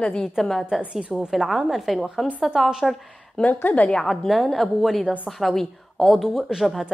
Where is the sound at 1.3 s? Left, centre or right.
Centre.